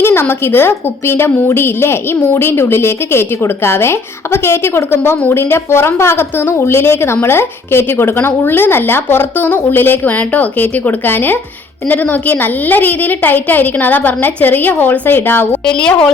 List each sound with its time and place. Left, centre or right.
0.0 s a woman's voice: left
15.6 s a woman's voice: centre